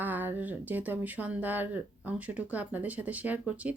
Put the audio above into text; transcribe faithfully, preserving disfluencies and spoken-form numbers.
আর যেহেতু আমি সন্ধ্যার অংশটুকু আপনাদের সাথে শেয়ার করছি।